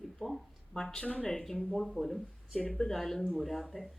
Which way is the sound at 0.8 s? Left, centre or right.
Centre.